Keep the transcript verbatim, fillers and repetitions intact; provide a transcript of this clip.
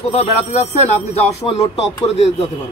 কোথাও বেড়াতে যাচ্ছেন, আপনি যাওয়ার সময় লোডটা অফ করে দিয়ে যেতে পারবেন।